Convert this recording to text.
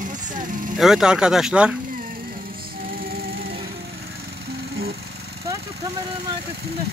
Evet arkadaşlar. Daha çok kameranın arkasında.